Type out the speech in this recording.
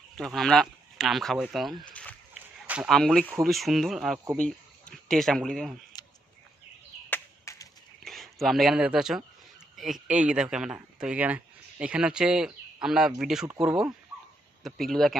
তো এখন আমরা আম খাবো। তো আর আমগুলি খুবই সুন্দর আর খুবই টেস্ট আমগুলি। তো আমরা এখানে দেখতে পাচ্ছ, এই দেখো ক্যামেরা। তো এখানে হচ্ছে আমরা ভিডিও শ্যুট করবো। তো পিগলুদা।